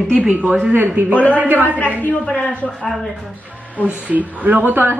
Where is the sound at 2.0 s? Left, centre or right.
Left.